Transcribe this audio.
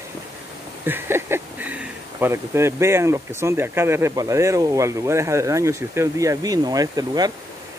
Para que ustedes vean los que son de acá de Resbaladero o a lugares aledaños. Si usted un día vino a este lugar,